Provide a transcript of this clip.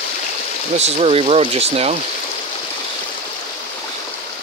This is where we rode just now.